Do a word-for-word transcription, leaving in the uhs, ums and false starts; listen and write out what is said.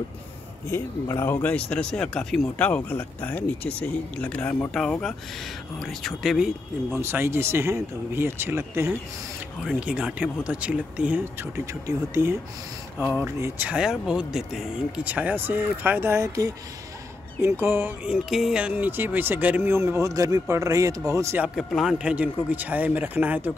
ये बड़ा होगा इस तरह से और काफ़ी मोटा होगा लगता है, नीचे से ही लग रहा है मोटा होगा। और ये छोटे भी बोनसाई जैसे हैं तो भी अच्छे लगते हैं और इनकी गांठें बहुत अच्छी लगती हैं, छोटी छोटी होती हैं और ये छाया बहुत देते हैं। इनकी छाया से फ़ायदा है कि इनको इनके नीचे वैसे गर्मियों में बहुत गर्मी पड़ रही है तो बहुत से आपके प्लांट हैं जिनको कि छाया में रखना है तो।